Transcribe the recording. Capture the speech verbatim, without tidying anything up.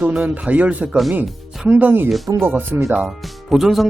도는 다이얼 색감이 상당히 예쁜 것 같습니다. 보존